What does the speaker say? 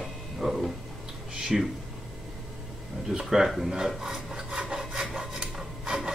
Uh-oh, shoot. I just cracked the nut.